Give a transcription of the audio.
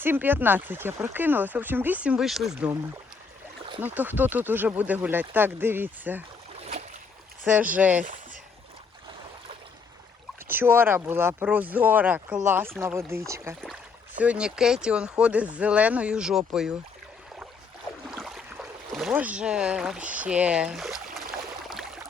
7:15 я прокинулась, в общем, 8 вийшли з дому. Ну то хто тут уже буде гуляти? Так, дивіться. Це жесть. Вчора була прозора, класна водичка. Сьогодні Кеті он ходить з зеленою жопою. Боже, вообще.